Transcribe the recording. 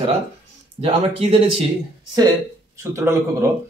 যে আমরা কি জেনেছি, সে সূত্রটা লক্ষ্য করো।